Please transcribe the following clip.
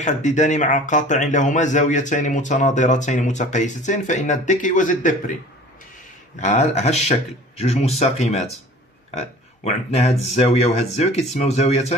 يحددان مع قاطع لهما زاويتين متناظرتين متقايستين، فإن D كيوازي D prime. ها الشكل، جوج مستقيمات، وعندنا هاد الزاوية وهاد الزاوية كيتسموا زاويتان.